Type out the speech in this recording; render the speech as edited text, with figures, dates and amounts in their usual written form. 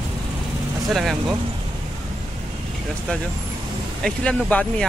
अच्छा लगा हमको रास्ता जो। एक्चुअली हम लोग बाद में यहाँ।